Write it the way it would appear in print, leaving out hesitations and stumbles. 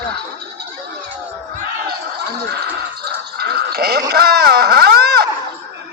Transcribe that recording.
కేక, ఆహా!